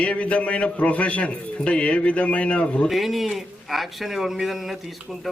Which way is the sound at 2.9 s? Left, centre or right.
Centre.